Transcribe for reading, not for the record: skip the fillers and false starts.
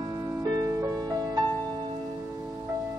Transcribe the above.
(no speech)